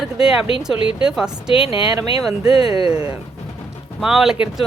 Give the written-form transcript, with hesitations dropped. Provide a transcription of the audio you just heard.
இருக்குது அப்படின்னு சொல்லிட்டு ஃபஸ்ட்டே நேரமே வந்து மாவிளக்கு எடுத்துகிட்டு.